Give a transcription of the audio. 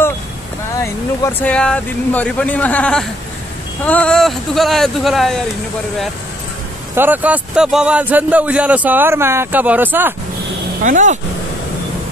हिँड्नुपर्छ यार दिनभरि पनि। दुःख लाग्यो, दुःख लाग्यो यार हिँड्नु पर्यो यार। तर कस्तो बवाल छ नि त उज्यालो सहरमा, का भरोसा हैन।